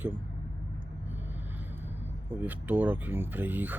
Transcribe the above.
У вівторок він приїхав.